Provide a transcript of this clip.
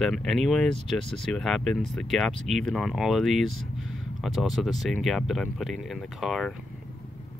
Them anyways, just to see what happens. The gap's even on all of these. It's also the same gap that I'm putting in the car.